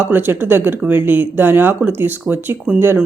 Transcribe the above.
ఆకుల చెట్టు దగ్గరకు వెళ్ళి దాని ఆకులు తీసుకువచ్చి కుందేలు.